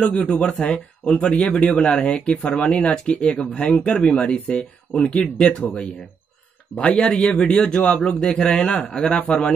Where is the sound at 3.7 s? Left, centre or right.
Left.